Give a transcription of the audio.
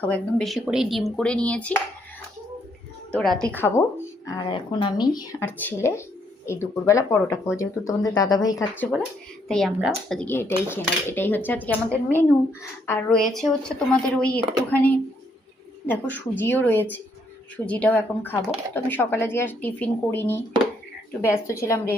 খাবো, একদম বেশি করেই ডিম করে নিয়েছি, তো রাতে খাবো। আর এখন আমি আর ছেলে এই দুপুরবেলা পরোটা খাবো, যেহেতু তোমাদের দাদাভাই খাচ্ছে বলে তাই আমরা আজকে এটাই খেয়ে নেবো। এটাই হচ্ছে আজকে আমাদের মেনু। আর রয়েছে হচ্ছে তোমাদের ওই একটুখানি দেখো সুজিও রয়েছে, সুজিটাও এখন খাবো। তো আমি সকালে আজকে আর টিফিন করিনি, একটু ব্যস্ত ছিলাম।